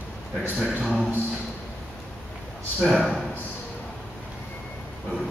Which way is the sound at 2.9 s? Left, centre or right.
Centre.